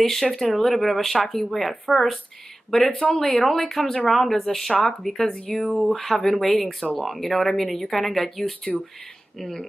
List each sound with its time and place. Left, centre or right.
0.0 s speech: centre
2.7 s speech: left
3.2 s speech: centre
5.8 s speech: centre